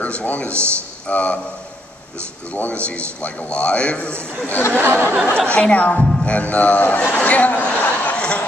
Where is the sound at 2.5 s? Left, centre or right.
Left.